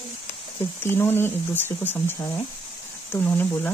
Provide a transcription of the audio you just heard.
जब तीनों ने एक दूसरे को समझाया तो उन्होंने बोला।